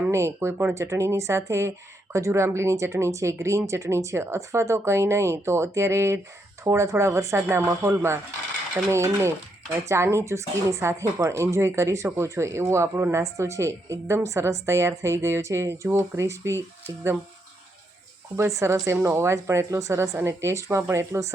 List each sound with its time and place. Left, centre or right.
0.1 s a woman's voice: right
18.3 s a woman's voice: right